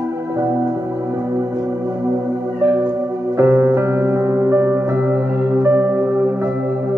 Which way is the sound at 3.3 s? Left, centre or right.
Right.